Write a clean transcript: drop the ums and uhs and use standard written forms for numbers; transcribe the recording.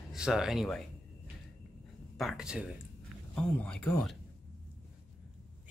So anyway, back to it. Oh my god.